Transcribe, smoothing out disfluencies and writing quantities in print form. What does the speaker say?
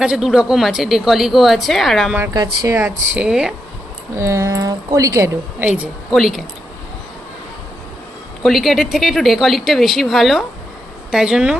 কাছে দু রকম আছে, ডেকলিকও আছে আর আমার কাছে আছে কলিক্যাডও। এই যে কলিক্যাট, কলিক্যাটের থেকে একটু ডেকলিকটা বেশি ভালো, তাই জন্য।